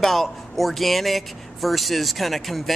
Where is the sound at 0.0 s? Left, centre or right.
Centre.